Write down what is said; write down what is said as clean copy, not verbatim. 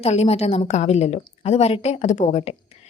തള്ളി മാറ്റാൻ നമുക്കാവില്ലല്ലോ. അത് വരട്ടെ, അത് പോകട്ടെ.